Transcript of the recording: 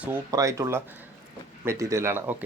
സൂപ്പറായിട്ടുള്ള മെറ്റീരിയലാണ്. ഓക്കെ.